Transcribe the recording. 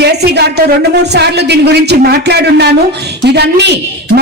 జేసీ గారితో 2-3 సార్లు దీని గురించి మాట్లాడున్నాను. ఇదన్నీ.